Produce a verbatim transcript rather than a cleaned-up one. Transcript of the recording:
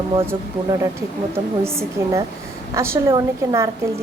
মজক বোনাটা ঠিক মতন হয়েছে কিনা। আসলে অনেকে নারকেল।